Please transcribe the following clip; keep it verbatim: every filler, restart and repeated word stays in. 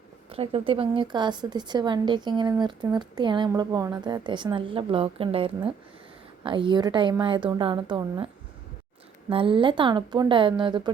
പ്രകൃതി ഭംഗിയൊക്കെ ആസ്വദിച്ച് വണ്ടിയൊക്കെ ഇങ്ങനെ നിർത്തി നിർത്തിയാണ് നമ്മൾ പോണത്. അത്യാവശ്യം നല്ല ബ്ലോക്ക് ഉണ്ടായിരുന്നു. ഈ ഒരു ടൈം ആയതുകൊണ്ടാണ് തോന്നുന്നത്. നല്ല തണുപ്പുണ്ടായിരുന്നു. ഇതിപ്പോൾ.